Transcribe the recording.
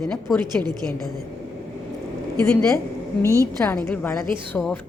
ഇതിനെ പൊരിച്ചെടുക്കേണ്ടത്. ഇതിന്റെ മീറ്റാണെങ്കിൽ വളരെ സോഫ്റ്റ്.